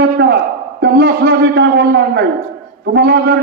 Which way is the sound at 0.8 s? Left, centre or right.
Right.